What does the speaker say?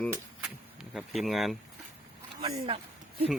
นะครับทีมงาน มันหนัก